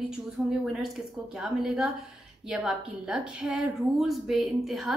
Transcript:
Choose होंगे winners, किसको क्या मिलेगा, ये अब आपकी लक है। रूल्स बेइंतहा।